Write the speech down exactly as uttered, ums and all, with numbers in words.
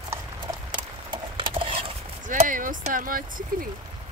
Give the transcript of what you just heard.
زي وستر ما چی کنی؟